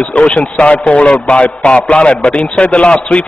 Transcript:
Oceanside, followed by Power Planet. But inside the last 3